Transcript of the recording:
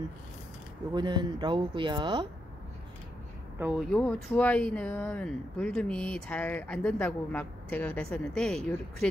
요거는 러우고요. 러우 요 두 아이는 물둠이 잘 안 된다고 막 제가 그랬었는데, 그래.